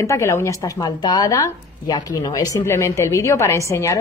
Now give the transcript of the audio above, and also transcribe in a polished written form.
Que la uña está esmaltada y aquí no, es simplemente el vídeo para enseñaros.